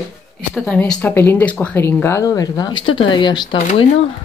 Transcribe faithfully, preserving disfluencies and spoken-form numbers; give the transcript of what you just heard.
Esto también está pelín descuajeringado, ¿verdad? Esto todavía está bueno.